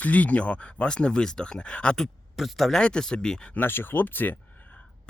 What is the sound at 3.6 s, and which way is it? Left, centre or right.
Speech, left.